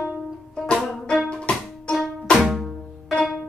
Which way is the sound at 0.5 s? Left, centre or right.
Centre.